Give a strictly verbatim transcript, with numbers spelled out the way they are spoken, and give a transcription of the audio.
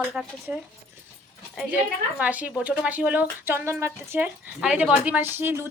ফল কাটতেছে। এই যে মাসি, ছোট মাসি হলো চন্দন বাটতেছে, আর এই যে বদ্দি মাসি।